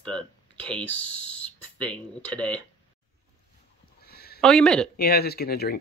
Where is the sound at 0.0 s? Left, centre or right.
Centre.